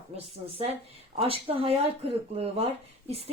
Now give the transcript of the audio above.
Yapmışsın sen. Aşkta hayal kırıklığı var.